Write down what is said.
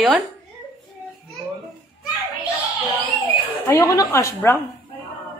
Yun? Ayoko ng ash brown.